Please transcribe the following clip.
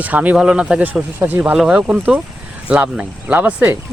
স্বামী ভালো না থাকে, শ্বশুর শাশুড়ি ভালো হয়েও কিন্তু লাভ নাই। লাভ আছে?